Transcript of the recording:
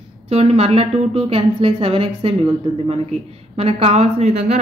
చూడండి, మరలా 2 2 క్యాన్సిల్ అయ్యి 7x మిగులుతుంది మనకి. మనకు కావాల్సిన విధంగా.